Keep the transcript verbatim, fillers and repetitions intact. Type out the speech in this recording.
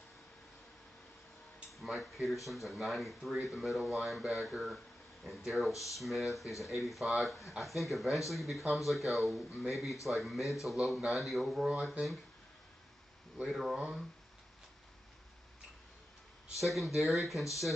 Mike Peterson's a ninety-three at the middle linebacker. And Daryl Smith, he's an eighty-five. I think eventually he becomes like a, maybe it's like mid to low ninety overall, I think, later on. Secondary consists